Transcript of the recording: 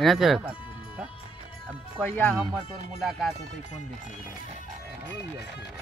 एनाहिते रख। अब कहिया हमर तोर मुलाकात होतै, कोन देखे गेलै।